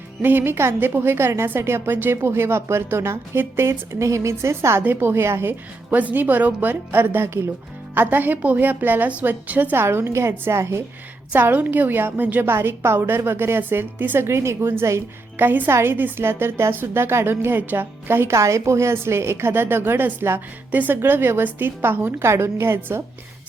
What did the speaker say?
नेहमी कांदे पोहे करण्यासाठी आपण जे पोहे वापरतो ना, हे तेच नेहमीचे साधे पोहे आहे. वजनी बरोबर अर्धा किलो. आता हे पोहे आपल्याला स्वच्छ चाळून घ्यायचे आहे. चाळून घेऊया म्हणजे बारीक पावडर वगैरे असेल ती सगळी निघून जाईल. काही साळी दिसल्या तर त्यासुद्धा काढून घ्यायच्या. काही काळे पोहे असले, एखादा दगड असला, ते सगळं व्यवस्थित पाहून काढून घ्यायचं.